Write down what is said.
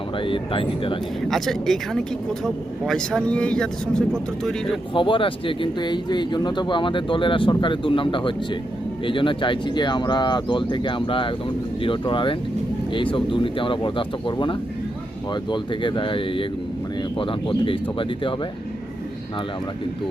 আমরা এর দায় নিতে রাজি নই। আচ্ছা, এখানে কি কোথাও পয়সা নিয়ে এই জাতীয় শংসাপত্র তৈরির খবর আসছে, কিন্তু এই যে এই জন্য তো আমাদের দলের আর সরকারের দুর্নামটা হচ্ছে। এই জন্য চাইছি যে আমরা দল থেকে আমরা একদম জিরো টলারেন্ট, এইসব দুর্নীতি আমরা বরদাস্ত করব না। হয় দল থেকে মানে প্রধান পদ থেকে ইস্তফা দিতে হবে, নাহলে আমরা কিন্তু।